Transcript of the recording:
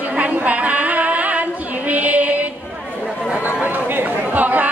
ขั้นประหารชีวิต พ่อค้า